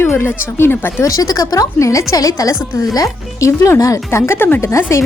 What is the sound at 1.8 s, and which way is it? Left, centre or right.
A woman's voice, left.